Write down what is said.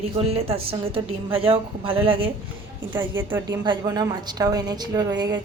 করলে তার সঙ্গে তো ডিম ভাজাও খুব ভালো লাগে, কিন্তু আজকে তো ডিম ভাজবো না, মাছটাও এনেছিল রয়ে গেছে।